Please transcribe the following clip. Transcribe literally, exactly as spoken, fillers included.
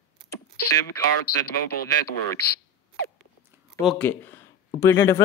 SIM cards and mobile networks. Okay, ఇప్పుడు ఏంటంటే.